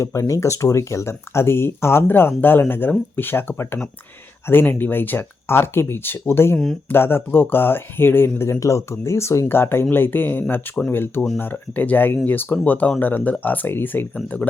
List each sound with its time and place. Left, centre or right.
0.0 s speech: left
8.5 s speech: left